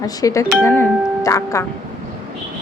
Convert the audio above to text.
আর সেটা কি জানেন? টাকা।